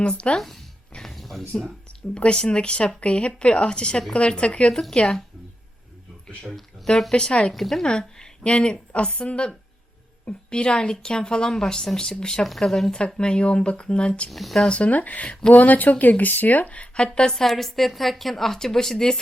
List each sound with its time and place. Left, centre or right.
0.0 s a woman's voice: left
0.3 s speech: centre
0.9 s music: centre
2.1 s a woman's voice: left
4.7 s speech: centre
6.4 s speech: centre
7.5 s speech: centre
7.9 s a woman's voice: centre
13.1 s a woman's voice: centre
14.3 s speech: centre
14.7 s a woman's voice: left; by 19.2 s centre